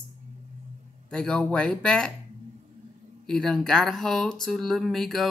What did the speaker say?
They go way back. He done got a hold to Lamigo